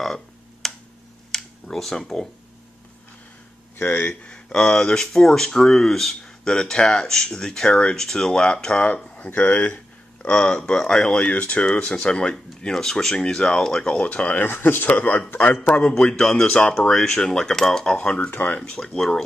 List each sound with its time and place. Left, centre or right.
0.0 s a sound: centre
4.1 s speech: left
8.8 s speech: left
10.2 s speech: left
11.1 s speech: left
12.7 s speech: centre
13.9 s speech: left
14.4 s speech: left
14.9 s speech: left
15.6 s speech: left
16.2 s speech: centre
18.6 s speech: centre